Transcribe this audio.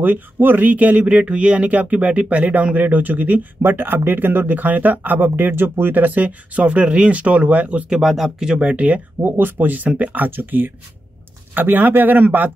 गई वो रिकैलिब्रेट हुई है, यानी कि आपकी बैटरी पहले डाउनग्रेड हो चुकी थी बट अपडेट के अंदर दिखाने था। अब अपडेट जो पूरी तरह से सॉफ्टवेयर री इंस्टॉल हुआ है उसके बाद आपकी जो बैटरी है वो उस पोजीशन पे आ चुकी है। अब यहाँ पे अगर हम बात